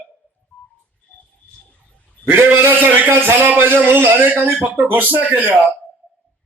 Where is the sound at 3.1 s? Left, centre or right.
Right.